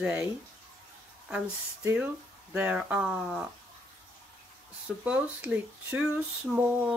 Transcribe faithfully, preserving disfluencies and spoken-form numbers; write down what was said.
Day, and still there are supposedly two small.